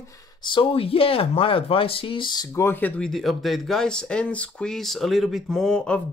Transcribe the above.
So yeah, my advice is go ahead with the update, guys, and squeeze a little bit more of